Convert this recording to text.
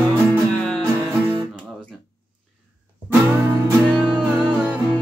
No, that wasn't it. Run and tell.